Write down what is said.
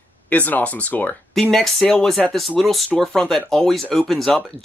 Is an awesome score. The next sale was at this little storefront that always opens up